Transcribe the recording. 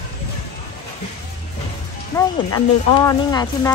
แม่เห็นอันนึงอ้อนี่ไงที่แม่